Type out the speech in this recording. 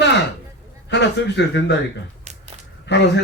하나 서비스가 된다니까. 하나.